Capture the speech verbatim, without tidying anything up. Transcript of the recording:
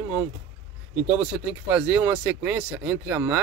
mão. Então você tem que fazer uma sequência entre a